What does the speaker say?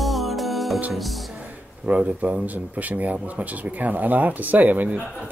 Promoting Road of Bones and pushing the album as much as we can. And I have to say, I mean,